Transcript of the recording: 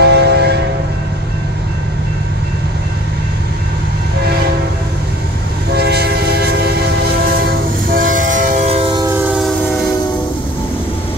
(no speech)